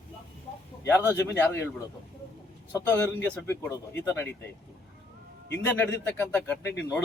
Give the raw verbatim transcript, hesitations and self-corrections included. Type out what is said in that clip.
ಯಾರ್ದೋ ಜಮೀನು ಯಾರಿಗೂ ಹೇಳ್ಬಿಡೋದು, ಸತ್ತೋಗೋರಿಗೆ ಸರ್ಟಿಫಿಕೇಟ್ ಕೊಡೋದು, ಈ ಥರ ನಡೀತಾ ಇತ್ತು. ಹಿಂದೆ ನಡೆದಿರ್ತಕ್ಕಂಥ ಘಟನೆ ನೀವು.